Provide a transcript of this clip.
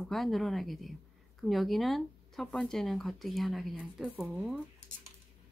가 늘어나게 돼요. 그럼 여기는 첫 번째는 겉뜨기 하나 그냥 뜨고.